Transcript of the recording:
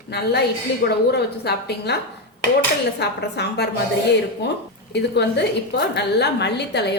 நல்லா இட்லி கூட ஊற வச்சு சாப்பிட்டீங்களா ஹோட்டலில் சாப்பிட்ற சாம்பார் மாதிரியே இருக்கும். இதுக்கு வந்து இப்போ நல்லா மல்லித்தழையை.